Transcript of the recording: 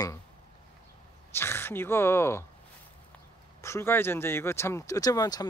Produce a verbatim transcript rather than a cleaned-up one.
참 이거 풀과의 전쟁, 이거 참 어쩌면 참.